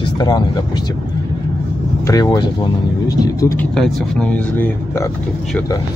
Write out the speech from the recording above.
Рестораны, допустим, привозят, вон они, видите, и тут китайцев навезли. Так, тут что-то.